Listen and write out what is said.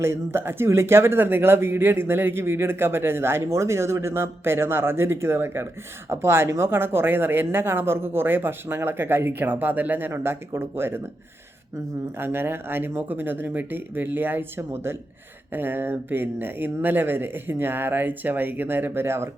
എന്താ അച്ഛൻ വിളിക്കാൻ പറ്റുന്നില്ല. നിങ്ങളാ വീഡിയോ ഇന്നലെ എനിക്ക് വീഡിയോ എടുക്കാൻ പറ്റാഞ്ഞത്. അനിമോളും വിനോദ് വിടുന്ന പെര നിറഞ്ഞിരിക്കുന്നതൊക്കെയാണ്. അപ്പോൾ അനിമോ കാണാൻ കുറേ നിറ എന്നെ കാണുമ്പോൾ അവർക്ക് കുറേ ഭക്ഷണങ്ങളൊക്കെ കഴിക്കണം. അപ്പോൾ അതെല്ലാം ഞാൻ ഉണ്ടാക്കി കൊടുക്കുമായിരുന്നു. അങ്ങനെ അനിമോക്കും വിനോദിനും വേണ്ടി വെള്ളിയാഴ്ച മുതൽ പിന്നെ ഇന്നലെ വരെ ഞായറാഴ്ച വൈകുന്നേരം വരെ അവർക്ക്.